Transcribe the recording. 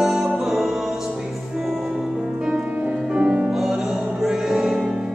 Was before. What a break.